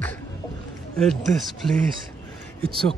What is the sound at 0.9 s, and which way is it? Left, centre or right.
Speech, centre.